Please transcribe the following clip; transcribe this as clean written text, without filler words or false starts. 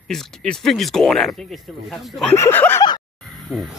His finger's gone at him. Finger's still attached to it. Ooh.